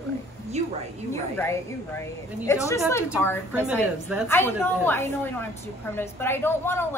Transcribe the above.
You right, you right. You right, you right. It's And you don't have just like to do hard 'cause primitives. That's what it is. I know I don't have to do primitives, but I don't want to.